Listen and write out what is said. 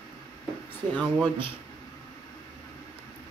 See and watch.